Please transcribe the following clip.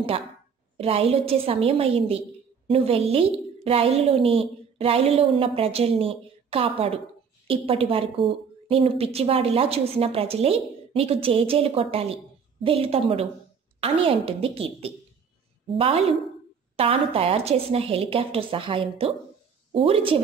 రైలు వచ్చే సమయం అయ్యింది. నువ్వెళ్ళి రైలులో ఉన్న ప్రజల్ని కాపాడు. ఇప్పటి వరకు నిన్ను పిచ్చివాడిలా చూసిన ప్రజలే నీకు జేజేలు కొట్టాలి. వెళ్ళు తమ్ముడు అని అంటుంది కీర్తి. బాలు తాను తయారు చేసిన హెలికాప్టర్ సహాయంతో ఊరి చివరి